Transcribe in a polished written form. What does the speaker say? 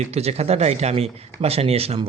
যে খাতাটা, এটা আমি বাসায় নিয়ে আসলাম।